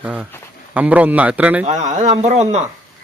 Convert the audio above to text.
Number 1 എത്രയാണ്? അത് number 1.